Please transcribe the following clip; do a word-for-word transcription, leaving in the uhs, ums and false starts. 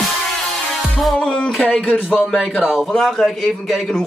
Hallo kijkers van mijn kanaal. Vandaag ga ik even kijken hoe